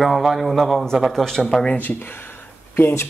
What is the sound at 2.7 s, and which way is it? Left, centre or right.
Speech, left.